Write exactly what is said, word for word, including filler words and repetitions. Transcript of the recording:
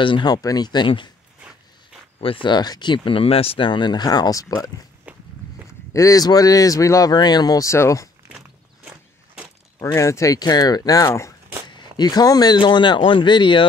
Doesn't help anything with uh, keeping the mess down in the house, but it is what it is. We love our animals, so we're gonna take care of it. Now, you commented on that one video.